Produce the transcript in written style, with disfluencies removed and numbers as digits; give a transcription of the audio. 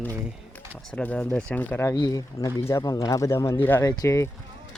અને વાસરા દર્શન કરાવીએ અને બીજા પણ ઘણા બધા મંદિર આવે છે.